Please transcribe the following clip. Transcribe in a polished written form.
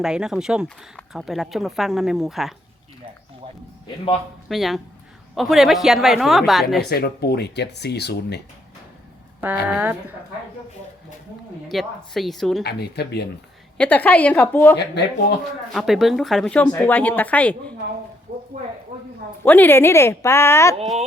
ใดนะคุณผู้ชม เขาไปรับชมรับฟังนะแม่หมูค่ะ เห็นบ่ ไม่หยังโอ้ผู้ใดมาเขียนไว้เนาะบาทเนี่ย เขียนไว้ใส่รถปูนี่740นี่ ปาด740 อันนี้ทะเบียน เฮ็ดตะไคร้ยังค่ะปู เฮ็ดไหนปู เอาไปเบิ่งดูค่ะท่านผู้ชมปูว่าเฮ็ดตะไคร้โอ้นี่เด้นี่เด้ปาด โอ้